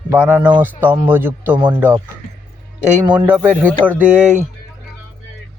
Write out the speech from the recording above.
বানানো স্তম্ভযুক্ত মণ্ডপ। এই মণ্ডপের ভিতর দিয়েই।